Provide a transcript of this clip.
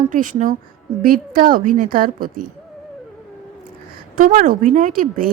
রামকৃষ্ণ বিদ্যা অভিনেতার প্রতি, তোমার অভিনয়টি।